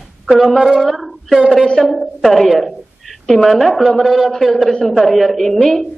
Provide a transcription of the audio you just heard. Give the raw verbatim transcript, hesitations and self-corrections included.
Glomerular filtration barrier, di mana glomerular filtration barrier ini.